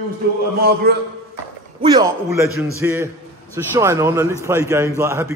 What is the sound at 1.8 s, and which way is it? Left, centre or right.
A man's voice, centre.